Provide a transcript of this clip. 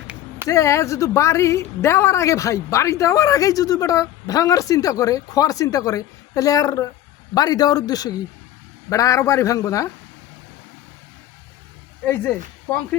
যে যদি বাড়ি দেওয়ার আগে ভাই, বাড়ি দেওয়ার আগেই যদি বেটা ভাঙার চিন্তা করে, খোয়ার চিন্তা করে, তাহলে আর বাড়ি দেওয়ার উদ্দেশ্য কি? বেটা আরও বাড়ি ভাঙবো না। এই যে কংক্রিট।